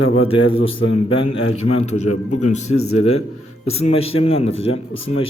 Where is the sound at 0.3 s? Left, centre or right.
Left.